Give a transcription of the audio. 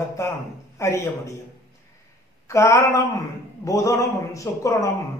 தான் அறிய முடியும். காரணம், புதனும் சுக்கிரனும்.